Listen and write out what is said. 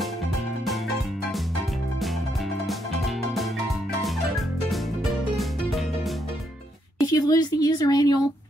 If you lose the user manual,